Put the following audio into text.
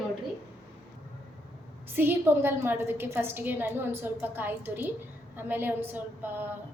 ನೋಡಿರಿ, ಸಿಹಿ ಪೊಂಗಲ್ ಮಾಡೋದಕ್ಕೆ ಫಸ್ಟಿಗೆ ನಾನು ಒಂದು ಸ್ವಲ್ಪ ಕಾಯಿ ತುರಿ, ಆಮೇಲೆ ಒಂದು ಸ್ವಲ್ಪ.